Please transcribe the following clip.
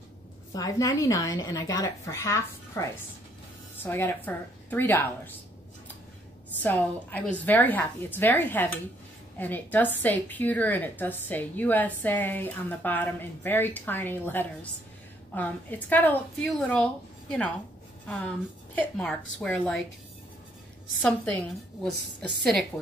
$5.99, and I got it for half price. So I got it for $3. So I was very happy. It's very heavy, and it does say pewter, and it does say USA on the bottom in very tiny letters. It's got a few little, you know, pit marks where like something was acidic.